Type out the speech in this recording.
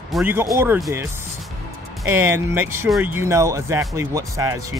Where you can order this, and make sure you know exactly what size you